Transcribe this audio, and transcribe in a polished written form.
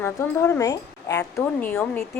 সনাতন ধর্মে এত নিয়ম নীতি।